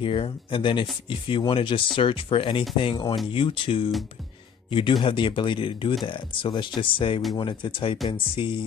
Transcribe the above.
Here. And then if you want to just search for anything on YouTube, you do have the ability to do that. So let's just say we wanted to type in C.